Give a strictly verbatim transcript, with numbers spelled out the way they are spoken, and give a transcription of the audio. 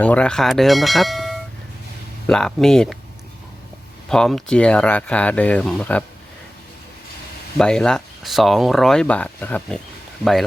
ราคาเดิมนะครับ หลาบมีด พร้อมเจียราคาเดิมนะครับ ใบละ สองร้อย บาทนะครับนี่ใบละ